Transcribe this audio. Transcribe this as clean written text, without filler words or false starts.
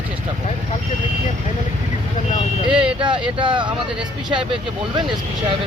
চেষ্টা করব। এটা আমাদের এসপি সাহেবকে বলবেন, এসপি সাহেবের।